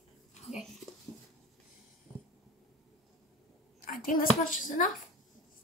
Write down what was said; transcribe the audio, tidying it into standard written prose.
Okay. I think this much is enough.